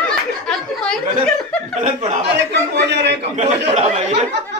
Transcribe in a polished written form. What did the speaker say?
आपको माइंड गलत पढ़ा। अरे कंपोजर है, कंपोजर। गलत पढ़ा भाई।